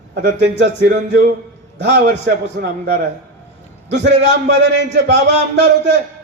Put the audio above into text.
आता त्यांचा चिरंजीव 10 वर्षापासून आमदार आहे. दुसरे राम भदाणे यांचे बाबा आमदार होते.